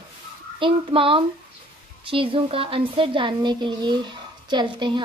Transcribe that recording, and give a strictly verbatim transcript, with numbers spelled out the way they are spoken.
इन तमाम चीज़ों का आंसर जानने के लिए चलते हैं।